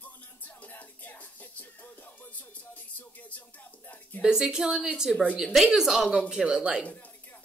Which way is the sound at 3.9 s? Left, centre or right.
Left.